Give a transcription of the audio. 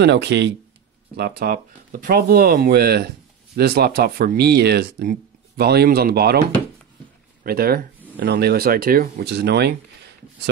An okay laptop. The problem with this laptop for me is the volume's on the bottom, right there, and on the other side too, which is annoying.